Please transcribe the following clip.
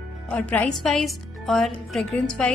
और price wise और fragrance wise.